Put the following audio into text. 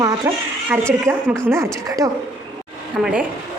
മാത്രം അരച്ചെടുക്കുക. നമുക്കൊന്ന് അരച്ചെടുക്കാം കേട്ടോ. നമ്മുടെ.